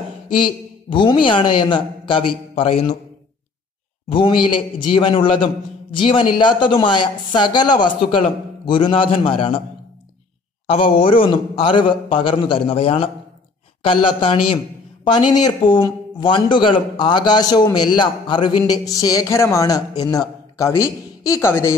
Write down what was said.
ഈ ഭൂമിയാണ് എന്ന് കവി പറയുന്നു. ഭൂമിയിലെ ജീവനുള്ളതും ജീവനില്ലാത്തതുമായ സകല വസ്തുക്കളും ഗുരുനാഥന്മാരാണ്. അവ ഓരോന്നും അറിവ് പകർന്നു തരുന്നവയാണ്. കല്ലത്താണിയും പനിനീർപ്പൂവും വണ്ടുകളും ആകാശവുമെല്ലാം അറിവിന്റെ ശേഖരമാണ് എന്ന് കവി ഈ കവിതയിൽ.